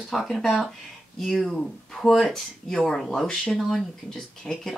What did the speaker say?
Talking about. You put your lotion on, you can just cake it.